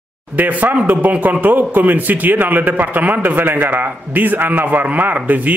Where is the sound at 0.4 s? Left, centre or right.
Right.